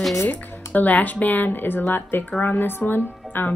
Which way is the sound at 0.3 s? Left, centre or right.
Left.